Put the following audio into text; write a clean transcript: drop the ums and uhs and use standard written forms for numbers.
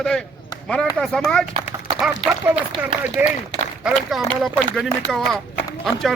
मराठा समाज हा गप्प बसणार नाही देईल, कारण का आम्हाला पण गनिमी कावा आमच्या.